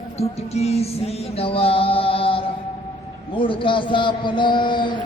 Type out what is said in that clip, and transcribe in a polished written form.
तुटकी सी noir, मोडकासा पलंग.